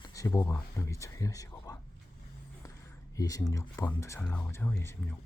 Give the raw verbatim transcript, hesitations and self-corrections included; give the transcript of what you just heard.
십오 번 여기 있죠. 십오 번. 이십육 번도 잘 나오죠. 이십육.